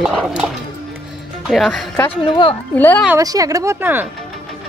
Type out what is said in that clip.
కాశ్మీ నువ్వు ఇలా అవశ్యం ఎక్కడ పోతున్నా?